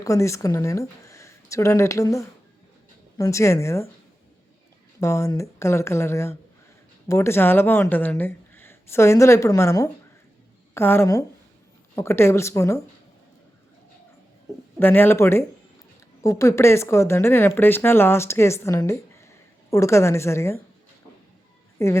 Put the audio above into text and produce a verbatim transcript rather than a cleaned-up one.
పెట్టుకొని తీసుకున్నాను నేను. చూడండి ఎట్లుందో, మంచిగా అయింది కదా, బాగుంది కలర్ కలర్గా. బోటి చాలా బాగుంటుందండి. సో ఇందులో ఇప్పుడు మనము కారము ఒక టేబుల్ స్పూను, ధనియాల పొడి, ఉప్పు ఇప్పుడే వేసుకోవద్దండి, నేను ఎప్పుడు వేసినా లాస్ట్కి వేస్తానండి, ఉడకదని సరిగా. ఇవి.